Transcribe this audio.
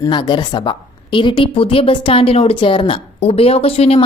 നഗരസഭ. ഇരിട്ടി പുതിയ ബസ് സ്റ്റാൻഡിനോട് ചേർന്ന് ഉപയോഗശൂന്യമായ.